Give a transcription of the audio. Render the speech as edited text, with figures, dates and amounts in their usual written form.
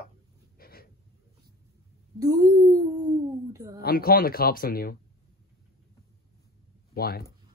Dude. I'm calling the cops on you. Why?